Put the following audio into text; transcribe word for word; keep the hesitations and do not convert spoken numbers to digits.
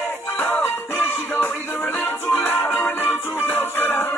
Oh, here she go, either a little too loud or a little too close. Gotta hurry.